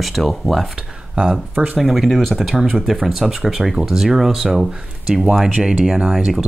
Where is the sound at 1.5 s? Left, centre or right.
Right.